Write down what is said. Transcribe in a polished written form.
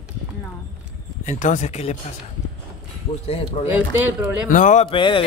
No. Entonces, ¿qué le pasa? Usted es el problema. Usted es el problema. No, espere.